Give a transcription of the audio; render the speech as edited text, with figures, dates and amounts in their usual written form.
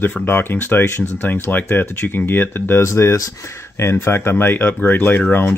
Different docking stations and things like that that you can get that does this. And in fact, I may upgrade later on.